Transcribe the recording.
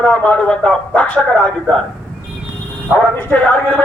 ಮಾಡುವಂತಹ ಭಕ್ಷಕರಾಗಿದ್ದಾರೆ. ಅವರ ನಿಷ್ಠೆ ಯಾರಿಗಿರಬೇಕು?